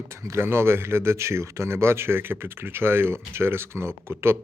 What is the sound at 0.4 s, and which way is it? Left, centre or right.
Speech, right.